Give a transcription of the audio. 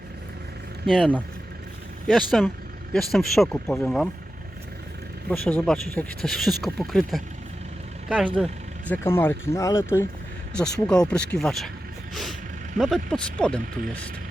Nie no. Jestem w szoku, powiem wam. Proszę zobaczyć, jak to jest wszystko pokryte. Każde zakamarki, no ale to i zasługa opryskiwacza. Nawet pod spodem tu jest.